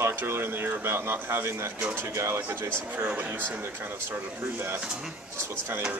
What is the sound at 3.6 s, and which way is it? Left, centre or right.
Speech, right.